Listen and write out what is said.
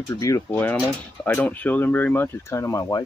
Super beautiful animals. I don't show them very much. It's kind of my wife.